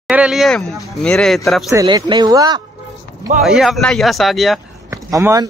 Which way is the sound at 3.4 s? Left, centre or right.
Centre.